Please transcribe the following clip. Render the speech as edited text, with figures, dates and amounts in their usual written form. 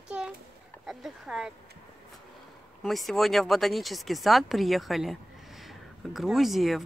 Отдыхает. Мы сегодня в ботанический сад приехали. В Грузии, в